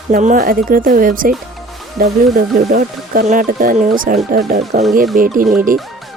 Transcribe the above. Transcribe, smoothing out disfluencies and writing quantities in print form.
ನಮ್ಮ ಅಧಿಕೃತ ವೆಬ್ಸೈಟ್ ww.karnatakanewshunter.comಗೆ ಭೇಟಿ ನೀಡಿ.